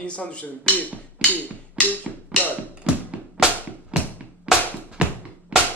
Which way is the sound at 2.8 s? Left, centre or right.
Right.